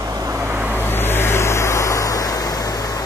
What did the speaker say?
(no speech)